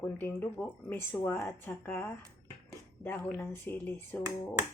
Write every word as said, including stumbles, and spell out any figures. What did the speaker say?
Kunting dugo, miswa at saka dahon ng sili. So,